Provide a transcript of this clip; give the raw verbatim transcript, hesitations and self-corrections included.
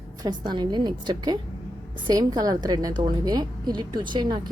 Friends, ನಾನಿಲ್ಲಿ next ಸ್ಟೆಪ್ಗೆ same colour ಥ್ರೆಡ್ನ ತೊಗೊಂಡಿದ್ದೀನಿ. ಇಲ್ಲಿ ಟು ಚೈನ್ ಹಾಕಿ.